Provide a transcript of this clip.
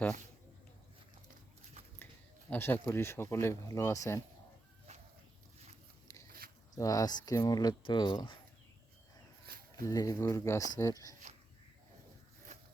আশা করি সকলে ভালো আছেন। তো আজকে মূলত লেবুর গাছের।